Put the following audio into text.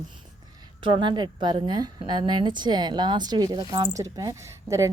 ட்ரொனாடெட் பாருங்கள். நான் நினச்சேன் லாஸ்ட் வீடியோவில் காமிச்சிருப்பேன். இந்த